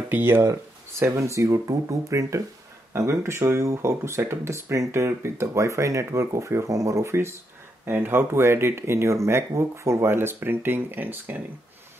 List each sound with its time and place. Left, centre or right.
0.1 s speech: right
0.4 s speech: right